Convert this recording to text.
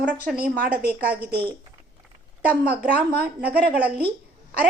ಸಂರಕ್ಷಣೆ ಮಾಡಬೇಕಾಗಿದೆ. ತಮ್ಮ ಗ್ರಾಮ ನಗರಗಳಲ್ಲಿ.